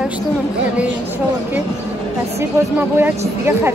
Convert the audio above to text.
Гаштунам хеле, иншолло ки насиб. Боз ма бояд чиз дига.